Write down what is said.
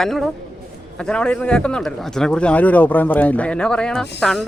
എന്നോട് അച്ഛനവിടെ ഇരുന്ന് കേൾക്കുന്നുണ്ടല്ലോ. അച്ഛനെക്കുറിച്ച് ആരും ഒരു അഭിപ്രായം പറയാനില്ല. എന്നാ പറയണ?